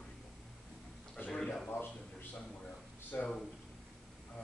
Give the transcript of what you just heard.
People. I sort of got lost in there somewhere. So,